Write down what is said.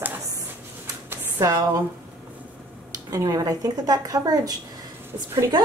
So anyway, but I think that that coverage is pretty good.